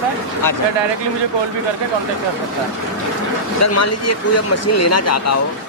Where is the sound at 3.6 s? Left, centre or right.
Left.